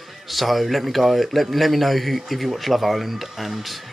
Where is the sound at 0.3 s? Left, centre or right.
Centre.